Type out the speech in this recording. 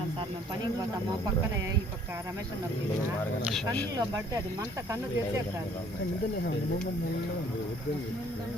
Sir, మేము పనికి పోతాము. పక్కనే ఈ పక్క రమేష్ అన్న కన్నులో పడితే అది మంట, కన్ను తెరిచే కాదు.